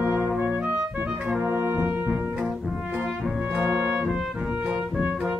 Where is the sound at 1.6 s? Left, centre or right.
Right.